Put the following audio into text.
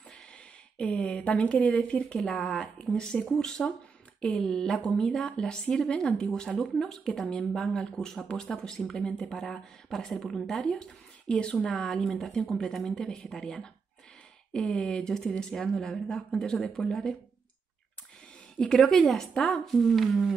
También quería decir que en ese curso la comida la sirven antiguos alumnos que también van al curso aposta, pues simplemente para ser voluntarios, y es una alimentación completamente vegetariana. Yo estoy deseando, la verdad, antes o después lo haré. Y creo que ya está.